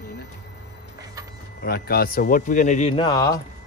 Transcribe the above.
All right, guys, so what we're going to do now